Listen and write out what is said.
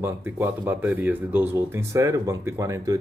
Banco de 4 baterias de 12 volts em série, o banco de 48